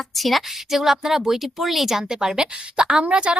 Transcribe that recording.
না, যেগুলো আপনারা বইটি পড়লেই জানতে পারবেন। তো আমরা যারা